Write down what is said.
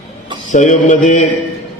सहयोगमध्ये.